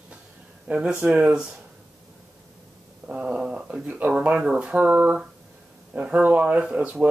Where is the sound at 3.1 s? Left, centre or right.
Centre.